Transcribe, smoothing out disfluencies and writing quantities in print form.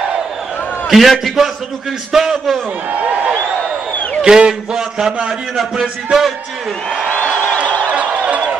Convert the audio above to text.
Quem é que gosta do Cristóvão? Quem vota Marina presidente?